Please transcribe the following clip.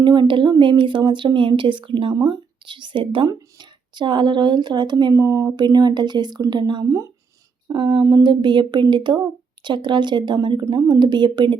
పిండి వంటల్లో మేము ఈ సంవత్సరం ఏం చేసుకున్నామో చూసేద్దాం. చాలా రోజుల తర్వాత మేము పిండి వంటలు చేసుకుంటున్నాము. ముందు బియ్యపిండితో చక్రాలు చేద్దాం అనుకున్నాం. ముందు బియ్యపిండి.